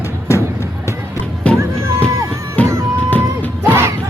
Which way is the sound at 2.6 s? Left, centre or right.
Left.